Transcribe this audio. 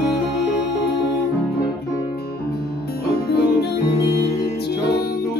언덕 위.